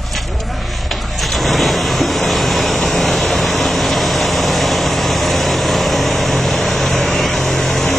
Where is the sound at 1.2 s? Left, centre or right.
Centre.